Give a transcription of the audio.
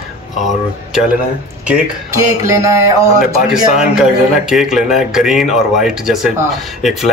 और क्या लेना है? केक। केक लेना है और हमने पाकिस्तान का जो है ना केक लेना है, ग्रीन और वाइट जैसे एक।